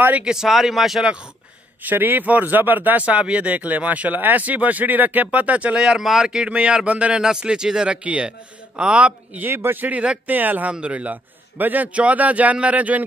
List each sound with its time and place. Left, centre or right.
0.5 s speech: centre
1.8 s speech: right
3.0 s speech: right
3.5 s speech: right
4.1 s speech: right
5.8 s a man's voice: right
6.9 s speech: right
7.2 s speech: right
7.9 s a man's voice: right
9.4 s a man's voice: right
10.7 s speech: right
11.5 s a man's voice: right
11.9 s speech: right